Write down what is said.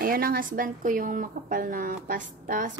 Ayan ang husband ko yung makapal na pasta.